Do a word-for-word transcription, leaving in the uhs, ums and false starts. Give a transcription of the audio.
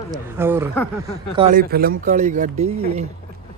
और काली फिल्म, काली गाड़ी।